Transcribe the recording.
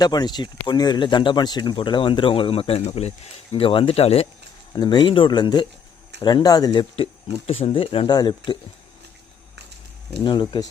Dandapani street, பொன்னேரியில் Dandapani ஸ்ட்ரீட்னு போட்டாலே வந்துடும் உங்களுக்கு மக்களே. இங்கே வந்துட்டாலே அந்த மெயின் ரோட்லேருந்து ரெண்டாவது லெஃப்ட்டு, முட்டு சந்து ரெண்டாவது லெஃப்ட்டு. என்ன லொக்கேஷன்?